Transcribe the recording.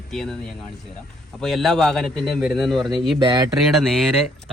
ചെയ്യുന്നത് ഞാൻ കാണിച്ചു തരാം. അപ്പോൾ എല്ലാ വാഹനത്തിന്റെയും വരുന്നതെന്ന് പറഞ്ഞാൽ ഈ ബാറ്ററിയുടെ നേരെ